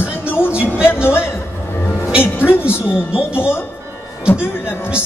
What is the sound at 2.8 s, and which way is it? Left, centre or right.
Speech, left.